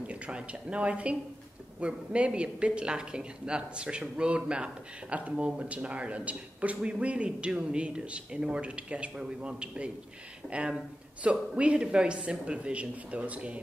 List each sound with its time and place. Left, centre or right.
0.0 s speech: centre